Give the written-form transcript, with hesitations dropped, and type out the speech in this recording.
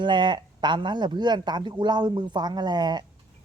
แหละ ตามนั้นแหละเพื่อน ตามที่กูเล่าให้มึงฟังนั่นแหละ